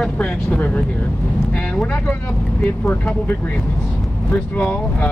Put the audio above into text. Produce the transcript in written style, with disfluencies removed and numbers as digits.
North Branch of the river here. And we're not going up it for a couple big reasons. First of all,